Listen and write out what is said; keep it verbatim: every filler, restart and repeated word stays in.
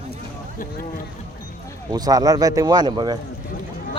อุตส่าห์รัดไว้เต็มว่านเนี่ยบ่แม่